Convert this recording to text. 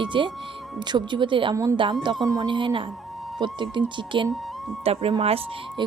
এই যে সবজিপাতির এমন দাম, তখন মনে হয় না প্রত্যেকদিন চিকেন তারপরে মাছ।